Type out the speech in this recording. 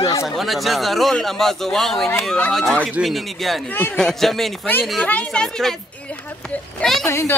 Wanacheza role ambazo wao wenyewe hawajui kipindi ni gani. Jameni, fanyeni hivi, subscribe.